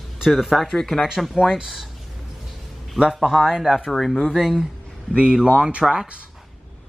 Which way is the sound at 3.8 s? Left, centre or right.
Centre.